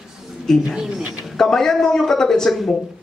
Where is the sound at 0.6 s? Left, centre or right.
Centre.